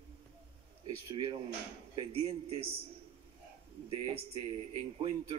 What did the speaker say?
Estuvieron pendientes de este encuentro.